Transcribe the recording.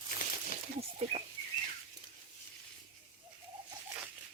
दिसते का?